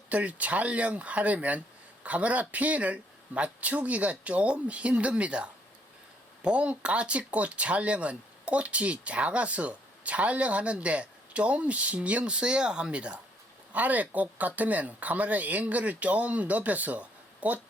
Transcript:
들 촬영하려면 카메라 핀을 맞추기가 조금 힘듭니다. 봄 까치꽃 촬영은 꽃이 작아서 촬영하는데 좀 신경 써야 합니다. 아래 꽃 같으면 카메라 앵글을 좀 높여서 꽃